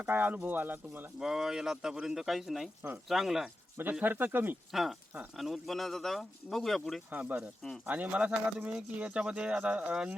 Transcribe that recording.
काय अनुभव आला तुम्हाला? बाबा, याला आतापर्यंत काहीच नाही. चांगला आहे. म्हणजे खर्च कमी. हा. आणि उत्पन्नात आता बघूया पुढे. हा, बरं. आणि मला सांगा तुम्ही की याच्यामध्ये आता.